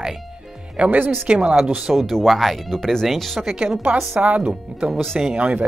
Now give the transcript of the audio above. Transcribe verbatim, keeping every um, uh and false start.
É o mesmo esquema lá do so do I, do presente, só que aqui é no passado. Então você, ao invés